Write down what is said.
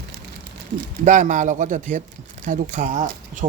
ได้มาเราก็จะ test ให้ลูกค้าชม